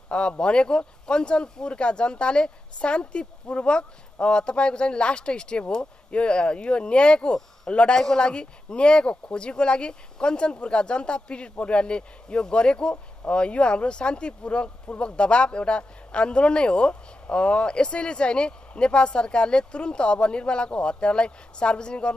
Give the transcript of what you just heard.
भनेको कञ्चनपुरका जनताले शान्तिपूर्वक तपाईँको चाहिँ लास्ट स्टेप हो यो न्यायको लडाइँको लागि, न्यायको खोजीको लागि कञ्चनपुरका जनता पीडित परिवारले यो गरेको यो हाम्रो शान्तिपूर्वक दबाब एउटा आन्दोलन नै हो। यसैले चाहिँ नि नेपाल सरकारले तुरुन्त अब निर्मलाको हत्यारालाई सार्वजनिक गर्नु।